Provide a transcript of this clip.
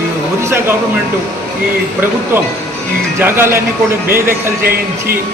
Orissa government, ఈ ప్రభుత్వం ఈ జాగాలన్నీ కూడా బేదఖలు చేయించి.